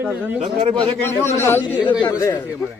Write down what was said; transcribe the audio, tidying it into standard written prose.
સરકારી પાસે કઈ નહીં. એક બસ નથી અમારે.